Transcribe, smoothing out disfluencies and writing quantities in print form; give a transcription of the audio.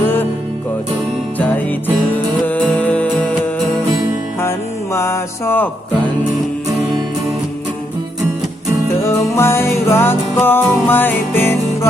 ก็ดนใจเธอ หันมาชอบกัน เธอไม่รักก็ไม่เป็นไร